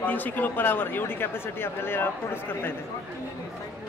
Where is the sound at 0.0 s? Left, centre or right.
Left.